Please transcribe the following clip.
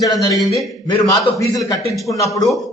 జరిగింది. మీరు మాతో ఫీజులు కట్టించుకున్నప్పుడు.